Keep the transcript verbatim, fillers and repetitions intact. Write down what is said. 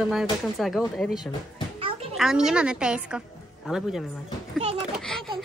To majú dokonca Gold Edition. Ale my nemáme pé esko. Ale budeme mať.